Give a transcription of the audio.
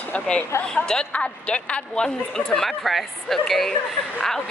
Okay, don't add ones onto my price, okay? I'll be